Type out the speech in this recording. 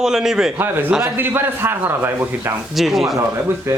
বলে নিবে। হ্যাঁ ভাই, জোড়া দিলে পরে ছাড় করা যায় বসির দাম। জি। কমাতে হবে, বুঝছেন?